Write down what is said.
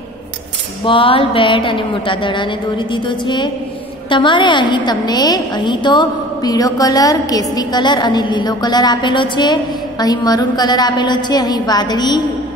બોલ, બેટ અને મોટા દડાને દોરી દીધો છે. તમારે અહીં તમને અહીં તો પીળો કલર, કેસરી કલર અને લીલો કલર આપેલો છે. અહીં મરૂન કલર આપેલો છે. અહીં વાદળી.